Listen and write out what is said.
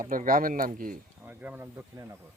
আপনার গ্রামের নাম কি? আমার গ্রামের নাম দক্ষিণ নগর।